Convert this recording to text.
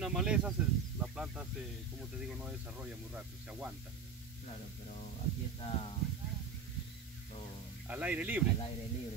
Una maleza, la planta se, como te digo, no desarrolla muy rápido, se aguanta. Claro, pero aquí está todo al aire libre. Al aire libre.